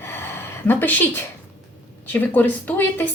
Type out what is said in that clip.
Напишіть, чи ви користуєтесь.